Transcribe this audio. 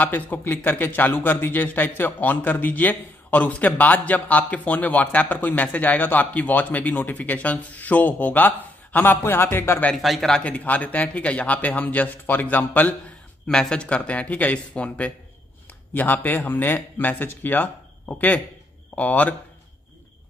पे इसको क्लिक करके चालू कर दीजिए, इस टाइप से ऑन कर दीजिए। और उसके बाद जब आपके फोन में व्हाट्सएप पर कोई मैसेज आएगा तो आपकी वॉच में भी नोटिफिकेशन शो होगा। हम आपको यहाँ पे एक बार वेरीफाई करा के दिखा देते हैं, ठीक है। यहाँ पे हम just for example message करते हैं, ठीक है। इस फोन पे यहाँ पे हमने मैसेज किया, ओके, और